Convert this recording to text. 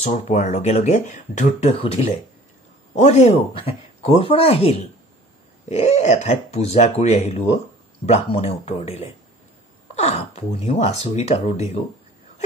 ওচৰ পোৱাৰ লগে লগে ধূৰ্তই সুধিলে, অ দেউ, ক'ৰ পৰা আহিল? এ এঠাইত পূজা কৰি আহিলো অ, ব্ৰাহ্মণে উত্তৰ দিলে। আপুনিও আচৰিত আৰু দেউ।